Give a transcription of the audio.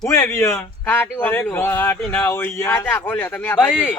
હું એવી હે? ખાટી અરે ઓબલું. ઘાટી ના હોય યાર. આ ચાખો લ્યો તમે આ ભાઈ. બાજુ.